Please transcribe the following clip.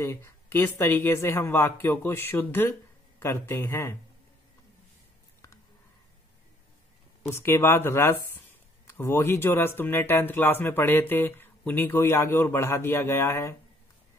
किस तरीके से हम वाक्यों को शुद्ध करते हैं। उसके बाद रस, वही जो रस तुमने 10th class में पढ़े थे उन्हीं को ही आगे और बढ़ा दिया गया है।